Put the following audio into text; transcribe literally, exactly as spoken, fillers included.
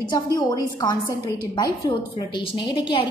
Which of the ore is concentrated by froth flotation? ഏതൊക്കെയായിരിക്കും?